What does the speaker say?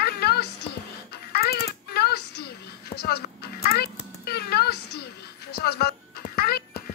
I don't know Stevie. I don't even know Stevie. I don't even know Stevie. I don't.